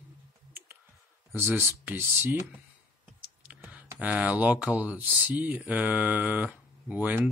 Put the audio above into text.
This PC, local C, Windows.